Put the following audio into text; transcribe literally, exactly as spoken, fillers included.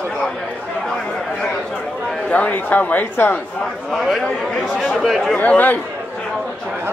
Don't really can't wait, Tony. Yeah, mate.